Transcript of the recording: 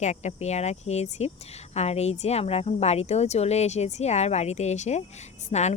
একটা পেয়ারা খেয়েছি। আর এই যে আমরা এখন বাড়িতেও চলে এসেছি, আর বাড়িতে এসে স্নান।